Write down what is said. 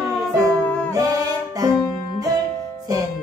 셋, 넷, 단, 둘, 셋.